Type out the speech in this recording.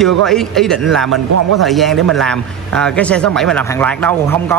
Chưa có ý định là mình cũng không có thời gian để mình làm cái xe 67 mình làm hàng loạt đâu, không có.